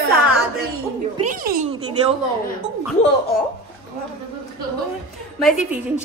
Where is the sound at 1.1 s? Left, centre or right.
Right.